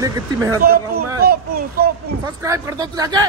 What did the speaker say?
कितनी मेहनत कर रहा हूँ मैं। सब्सक्राइब कर दो तो जाके।